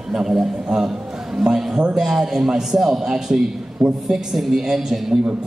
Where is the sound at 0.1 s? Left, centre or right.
Centre.